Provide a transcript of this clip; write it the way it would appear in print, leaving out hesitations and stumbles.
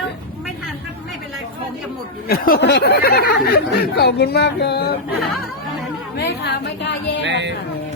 ไม่ทานก็ไม่เป็นไรของจะหมดอยู่แล้ว ขอบคุณมากครับ แม่ค้าไม่กล้าแย่ง ใน